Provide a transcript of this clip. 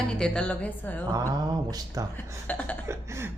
돼달라고 했어요. 아, 멋있다.